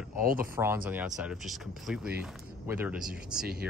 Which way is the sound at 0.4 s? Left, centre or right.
Centre.